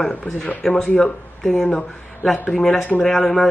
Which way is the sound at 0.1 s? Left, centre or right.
Left.